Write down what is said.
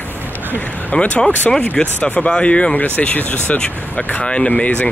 I'm gonna talk so much good stuff about you. I'm gonna say she's just such a kind, amazing,